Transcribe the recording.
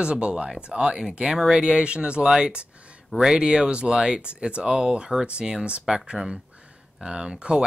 Visible light. Gamma radiation is light, radio is light, it's all Hertzian spectrum.